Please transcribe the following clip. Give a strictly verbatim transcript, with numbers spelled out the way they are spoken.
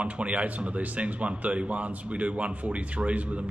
one twenty-eights onto these things, one thirty-ones, we do one forty-threes with them.